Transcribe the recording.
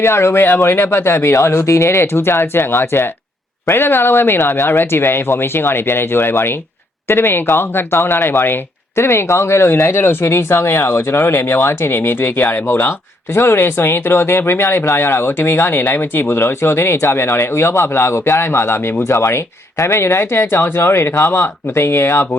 ပြရိုဘင်အမိုရင်နဲ့ပတ်သက်ပြီးတော့လူသိနည်းတဲ့ထူးခြားချက်၅ချက်။ပရိသတ်များအားလုံးပဲမင်္ဂလာများ Red TV Information ကနေပြန်လည်ကြိုလိုက်ပါတယ်။သစ်တပင်ကောင်းငှက်တောင်းနားလိုက်ပါတယ်။သစ်တပင်ကောင်းခဲ့လို့ United လို့ရွှေထီးစားခဲ့ရတာကိုကျွန်တော်တို့လည်းမျက်ဝါးထင်ထင်မြင်တွေ့ခဲ့ရတယ်မဟုတ်လား။တချို့လူတွေဆိုရင်သူတို့အသင်း Premier League ဖလားရတာကို TV ကနေလိုက်မကြည့်ဘူးသလိုတချို့အသင်းတွေကျပြန်တော့လည်းဥရောပဖလားကိုပြတိုက်မှာသာမြင်ဖူးကြပါတယ်။ဒါပေမဲ့ United အကြောင်းကျွန်တော်တို့တွေတခါမှမသိငယ်ရဘူး။